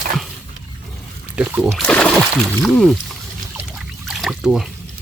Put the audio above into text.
จักตัว จักตัว